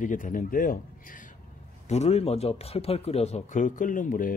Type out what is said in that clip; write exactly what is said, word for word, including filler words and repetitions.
되는데요. 물을 먼저 펄펄 끓여서 그 끓는 물에